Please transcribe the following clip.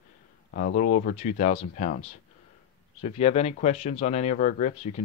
A little over 2,000 pounds. So if you have any questions on any of our grips, you can